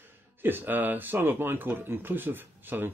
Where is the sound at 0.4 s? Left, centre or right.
Right.